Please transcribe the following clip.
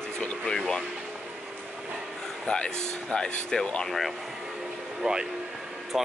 He's got the blue one. That is still unreal. Right, time.